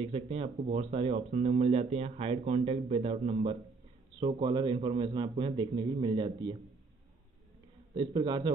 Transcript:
देख सकते हैं आपको बहुत सारे ऑप्शन मिल जाते हैं, hide contact without number, show caller information आपको यहाँ देखने के लिए मिल जाती है। तो इस प्रकार से।